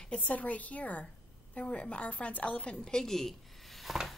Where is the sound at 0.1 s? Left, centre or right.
Left; by 3.1 s centre.